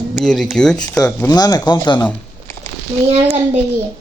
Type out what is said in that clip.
1, 2, 3, 4. Bunlar ne komutanım? Ben yerden beriyim.